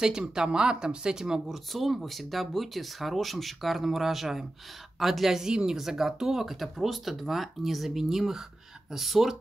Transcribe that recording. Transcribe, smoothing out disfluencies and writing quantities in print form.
С этим томатом, с этим огурцом вы всегда будете с хорошим, шикарным урожаем. А для зимних заготовок это просто два незаменимых сорта.